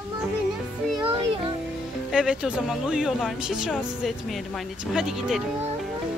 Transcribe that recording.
Ama beni sıyıyor. Evet, o zaman uyuyorlarmış. Hiç rahatsız etmeyelim anneciğim. Hadi gidelim.